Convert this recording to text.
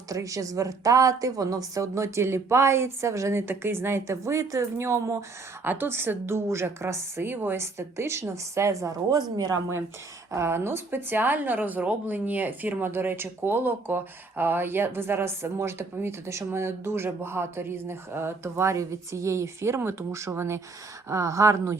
Тричі звертати, воно все одно тіліпається, вже не такий, знаєте, вид в ньому. А тут все дуже красиво, естетично, все за розмірами. Ну, спеціально розроблені фірма, до речі, Колоко. Ви зараз можете помітити, що в мене дуже багато різних товарів від цієї фірми, тому що вони гарну.